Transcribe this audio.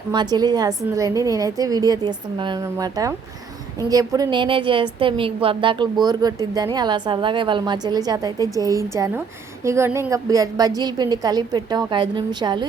మా చెల్లి చేస్తుందిలేండి, నేనైతే వీడియో తీస్తున్నాను అనమాట. ఇంకెప్పుడు నేనే చేస్తే మీకు బద్దాకలు బోర్ కొట్టిద్దని అలా సరదాగా ఇవాళ మా చెల్లి చేత అయితే చేయించాను. ఇదిగోండి, ఇంకా బజ్జీల పిండి కలిపి పెట్టాం ఒక 5 నిమిషాలు.